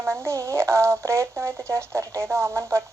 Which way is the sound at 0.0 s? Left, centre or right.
Right.